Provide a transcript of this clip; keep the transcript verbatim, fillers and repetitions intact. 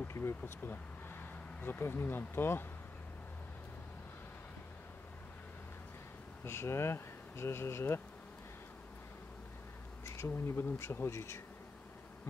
Były pod spodem. Zapewni nam to, że, że, że, że pszczoły nie będą przechodzić.